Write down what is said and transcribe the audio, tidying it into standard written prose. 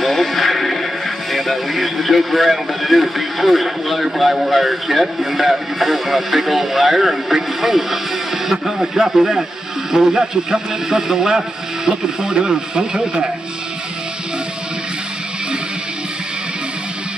And we used to joke around that it is the first wire-by-wire jet in that you pull a big old wire and big smoke. Copy that. Well, we got you coming in from the left. Looking forward to a photo pass.